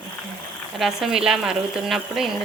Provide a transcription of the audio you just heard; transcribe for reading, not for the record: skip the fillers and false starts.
రసం ఇలా మరుగుతున్నప్పుడు ఇందులో.